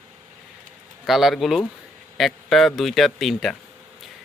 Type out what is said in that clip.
কালারগুলো একটা, দুইটা, তিনটা।